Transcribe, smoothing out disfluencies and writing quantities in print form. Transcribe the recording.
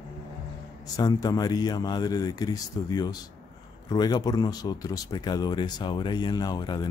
Santa María, Madre de Cristo Dios, ruega por nosotros pecadores, ahora y en la hora de